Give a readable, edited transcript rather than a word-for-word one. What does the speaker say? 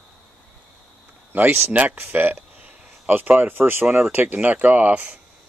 Nice neck fit. I was probably the first one to ever take the neck off.